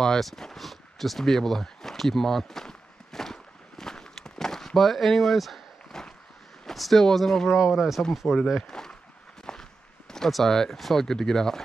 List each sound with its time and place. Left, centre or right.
0.0 s a sound: centre
5.9 s a sound: centre
6.6 s speech: centre
7.5 s speech: centre
8.5 s speech: centre
9.5 s walk: centre
10.3 s speech: centre